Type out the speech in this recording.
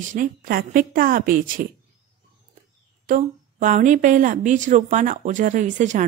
બીજને પ્રાથમિકતા આપે છે. તો વાવણી પહેલાં બીજ રોપવાના ઓજારો વિશે જાણો.